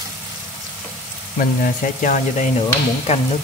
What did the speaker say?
Mình sẽ cho vô đây nửa muỗng canh nước.